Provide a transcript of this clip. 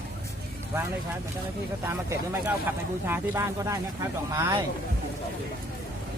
วางเลยครับเดี๋ยวเจ้าหน้าที่ก็ตามมาเก็บหรือไม่ก็เอากลับไปบูชาที่บ้านก็ได้นะครับดอกไม้